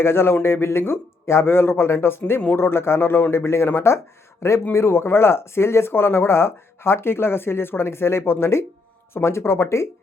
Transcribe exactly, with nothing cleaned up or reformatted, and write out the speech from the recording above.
గజాల్లో ఉండే బిల్డింగ్ యాభై వేల రూపాయలు రెంట్ వస్తుంది. మూడు రోడ్ల కార్నర్లో ఉండే బిల్డింగ్ అనమాట. రేపు మీరు ఒకవేళ సేల్ చేసుకోవాలన్నా కూడా హాట్ కేక్ లాగా సేల్ చేసుకోవడానికి సేల్ అయిపోతుందండి. సో మంచి ప్రాపర్టీ.